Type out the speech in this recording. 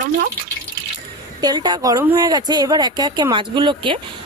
হোক। তেলটা গরম হয়ে গেছে, এবার একে একে মাছগুলোকে